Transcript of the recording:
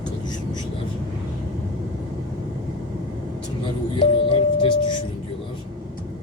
Düşürmüşler. Tırları uyarıyorlar, vites düşürün diyorlar.